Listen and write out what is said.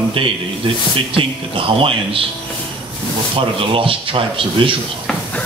Day, they think that the Hawaiians were part of the lost tribes of Israel.